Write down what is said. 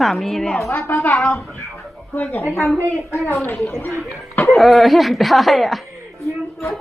สามีเลยอะ บอกว่าป้าเบาถ้วยใหญ่ ไปทำให้เราหน่อยดิ เออ อยากได้อ่ะ ยืมตัว